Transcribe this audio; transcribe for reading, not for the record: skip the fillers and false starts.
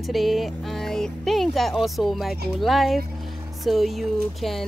Today, I think I also might go live so you can